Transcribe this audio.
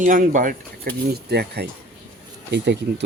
Young bird একটা জিনিস দেখাই, এইটা কিন্তু।